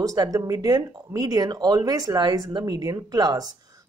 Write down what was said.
That the median always lies in the median class.